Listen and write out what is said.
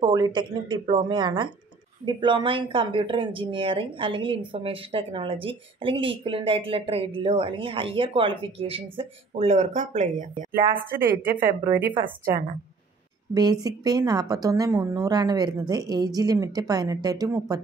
Polytechnic ഡിപ്ലോമയാണ്. Diploma in computer engineering അല്ലെങ്കിൽ information technology അല്ലെങ്കിൽ equivalent ആയിട്ടുള്ള ട്രേഡിലോ അല്ലെങ്കിൽ ഹയർ ക്വാളിഫിക്കേഷൻസ് ഉള്ളവർക്ക് അപ്ലൈ ചെയ്യാം. ലാസ്റ്റ് ഡേറ്റ് ഫെബ്രുവരി 1 ആണ്. ബേസിക് പേ 41,300 ആണ് വരുന്നത്. Age limit 18 to 30.